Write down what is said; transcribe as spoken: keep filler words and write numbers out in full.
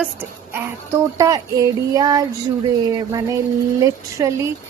Just এতটা area জুড়ে, মানে লিটারালি।